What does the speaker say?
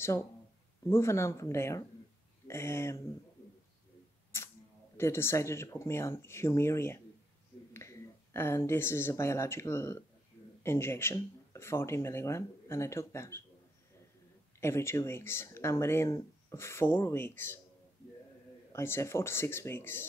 So moving on from there, they decided to put me on Humira, and this is a biological injection, 40 milligram, and I took that every 2 weeks. And within 4 weeks, I'd say 4 to 6 weeks,